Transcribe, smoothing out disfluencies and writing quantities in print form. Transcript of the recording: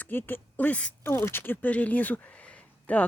Скільки листочків перелізу. Так.